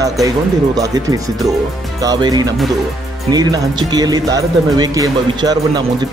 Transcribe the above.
ಕೈಗೊಂಡಿರುವುದಾಗಿ ತಿಳಿಸಿದರು. ಕಾವೇರಿ ನಮ್ಮದು, ನೀರಿನ ಹಂಚಿಕೆಯಲ್ಲಿ ತಾರತಮ್ಯವೇಕೆ ಎಂಬ ವಿಚಾರವನ್ನ ಮುಂದಿಟ್ಟು.